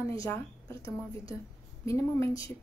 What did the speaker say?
Planejar para ter uma vida minimamente.